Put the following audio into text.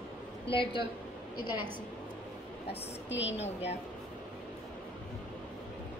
Late जाओ इधर ऐसे, बस क्लीन हो गया।